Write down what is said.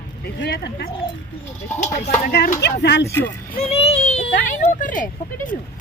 તે જોયા તા ને કા? તગારું કેમ ઝાલશો? કાંઈ નો કરે, પકડી લ્યો.